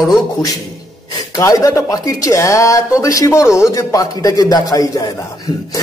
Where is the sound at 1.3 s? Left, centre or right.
Left.